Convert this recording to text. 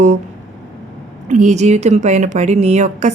నీ జీవితం పైన పడి నీ యొక్క.